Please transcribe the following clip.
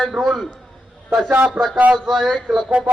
Rule तशा प्रकारचा एक लखोबा.